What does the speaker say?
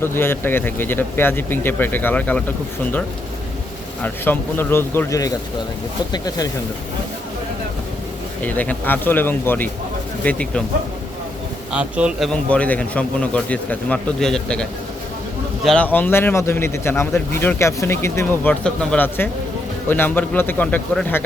2000 টাকায় থাকবে, যেটা পেঁয়াজি পিঙ্ক টাইপের একটা কালার, কালারটা খুব সুন্দর আর সম্পূর্ণ রোজ গোল্ড জড়িয়ে কাজ করা থাকবে। প্রত্যেকটা শাড়ি সুন্দর। এই যে দেখেন আঁচল এবং বডি ব্যতিক্রম, আঁচল এবং বডি দেখেন সম্পূর্ণ গর্জিয়াস কাজ, মাত্র 2000 টাকায়। যারা অনলাইনের মাধ্যমে নিতে চান, আমাদের ভিডিওর ক্যাপশনে কিন্তু হোয়াটসঅ্যাপ নাম্বার আছে, ওই নাম্বারগুলোতে কন্ট্যাক্ট করে ঢাকা।